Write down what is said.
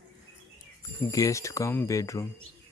Guest cum bedroom.